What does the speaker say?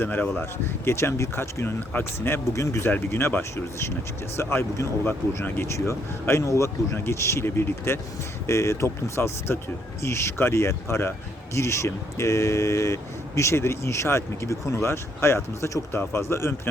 Merhabalar. Geçen birkaç günün aksine bugün güzel bir güne başlıyoruz işin açıkçası. Ay bugün Oğlak Burcu'na geçiyor. Ayın Oğlak Burcu'na geçişiyle birlikte toplumsal statü, iş, kariyer, para, girişim, bir şeyleri inşa etme gibi konular hayatımızda çok daha fazla ön plana